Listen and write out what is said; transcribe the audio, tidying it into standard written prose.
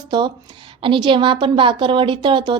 असतो आणि जेव्हा आपण बाकरवडी तळतो.